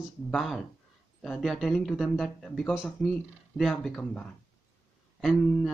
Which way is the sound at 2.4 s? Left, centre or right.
Centre.